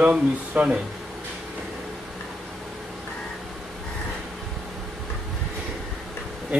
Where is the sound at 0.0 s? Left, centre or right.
Right.